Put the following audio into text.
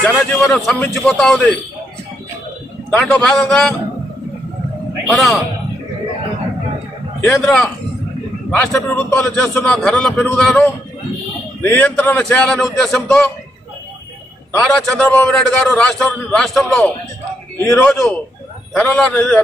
జనజీవనం స్తంభించిపోతా ఉంది. దాంట్లో భాగంగా మన కేంద్ర రాష్ట్ర ప్రభుత్వాలు చేస్తున్న ధరల పెరుగుదలను నియంత్రణ చేయాలనే ఉద్దేశంతో నారా చంద్రబాబు నాయుడు గారు రాష్ట్రంలో ఈరోజు ధరల